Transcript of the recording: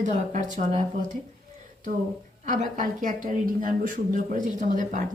দরকার চলার পথে। তো আবার কালকে একটা রিডিং আনবো সুন্দর করে, যেটা তোমাদের পার্টনার।